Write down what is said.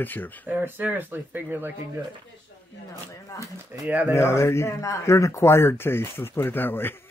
Chips. They are seriously finger licking good. No, they're not. Yeah, they are. They're not. They're an acquired taste, let's put it that way.